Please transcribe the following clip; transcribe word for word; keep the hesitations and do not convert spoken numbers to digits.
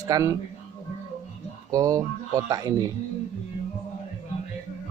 Kan ke kotak ini.